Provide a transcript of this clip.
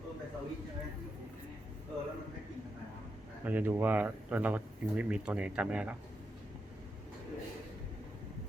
เราจะดูว่าตัวเรามีตัวไหนจำไม่ได้แล้ว